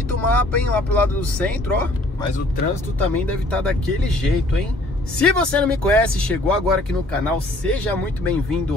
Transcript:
O mapa, hein? Lá pro lado do centro, ó. Mas o trânsito também deve estar daquele jeito, hein? Se você não me conhece, chegou agora aqui no canal, seja muito bem-vindo.